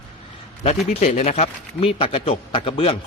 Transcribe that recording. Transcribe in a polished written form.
และที่พิเศษเลยนะครับ มีดตัดกระจกตัดกระเบื้อง